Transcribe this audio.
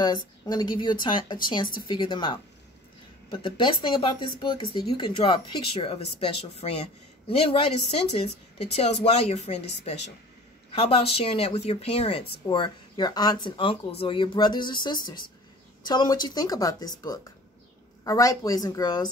I'm going to give you a chance to figure them out. But the best thing about this book is that you can draw a picture of a special friend and then write a sentence that tells why your friend is special. How about sharing that with your parents or your aunts and uncles or your brothers or sisters? Tell them what you think about this book. All right, boys and girls.